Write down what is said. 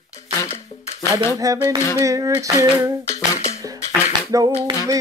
I don't have any lyrics here. No.